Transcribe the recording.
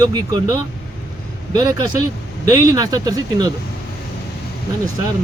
ಇಕ್ಕೊಂಡು ಬೇರೆ ಕಾಸಲ್ಲಿ ಡೈಲಿ ನಾಷ್ಟ ತರಿಸಿ ತಿನ್ನೋದು. ನಾನು ಸರ್.